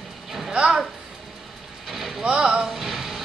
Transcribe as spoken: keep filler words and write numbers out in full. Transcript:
Tak. Wow.